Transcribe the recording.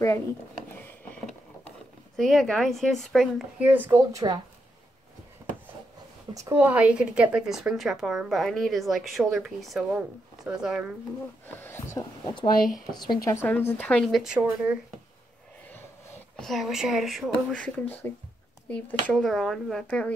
Ready. So yeah, guys, here's Goldtrap. It's cool how you could get like the Springtrap arm, but I need his like shoulder piece so it won't. So his arm. So that's why Springtrap's arm is a tiny bit shorter. So I wish I had a shoulder. I wish I could just like leave the shoulder on, but apparently.